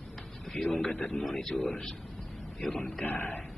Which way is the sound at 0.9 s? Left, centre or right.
Left.